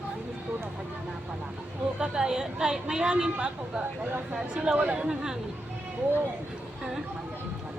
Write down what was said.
Hihinto na sa gitna pala. Oo, kakaya, kaya, may hangin pa ako ba? Sila wala ng hangin. Kung Ha?